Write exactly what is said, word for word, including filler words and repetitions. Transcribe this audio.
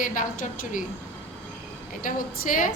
ডাল চচ্চড়ি। এটা হচ্ছে।